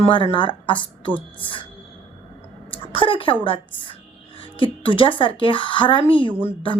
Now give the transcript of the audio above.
मरणार असतोच. फरक एवढाच की तुझ्यासारखे हरामी येऊन.